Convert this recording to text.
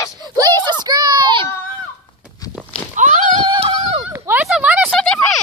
Please subscribe! Oh! Why is the water so different?